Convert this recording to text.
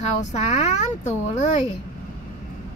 เข้าสามตัวเลย